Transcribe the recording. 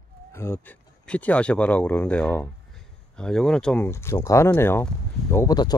PT 아시바라고 그러는데요. 요거는 좀 가느네요. 요거보다 좀.